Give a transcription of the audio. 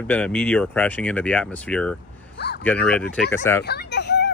Been a meteor crashing into the atmosphere, getting ready to take us out.